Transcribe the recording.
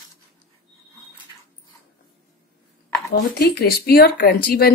बहुत ही क्रिस्पी और क्रंची बने।